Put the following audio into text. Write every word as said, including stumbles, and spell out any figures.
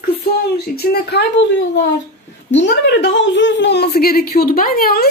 Kısa olmuş. İçinde kayboluyorlar. Bunların böyle daha uzun uzun olması gerekiyordu. Ben yanlış.